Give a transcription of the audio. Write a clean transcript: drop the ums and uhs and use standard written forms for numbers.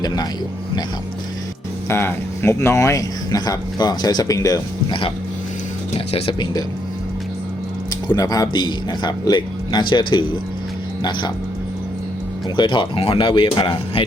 จำหน่ายอยู่นะครับ ถ้างบน้อยนะครับ ก็ใช้สปริงเดิมนะครับ เนี่ยใช้สปริงเดิม คุณภาพดีนะครับ เหล็กน่าเชื่อถือ นะครับ ผมเคยถอดของ Honda Wave มาให้